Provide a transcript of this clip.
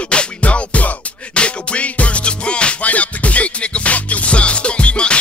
What we known for, nigga, we Burst the bomb right out the gate, nigga, fuck your size. Call me my.